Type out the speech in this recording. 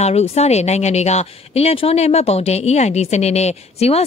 ရုစတဲ့နိုင်ငံတွေက အီလက်ထရောနစ်မှတ်ပုံတင် EID စနစ်နဲ့ဇီဝ